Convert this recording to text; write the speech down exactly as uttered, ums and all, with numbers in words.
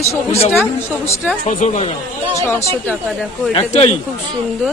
সবুজটা সবুজটা ছশো টাকা। ছশো টাকা। দেখো, এটা কিন্তু খুব সুন্দর।